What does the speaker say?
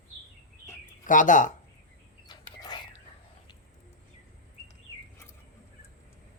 কাদা।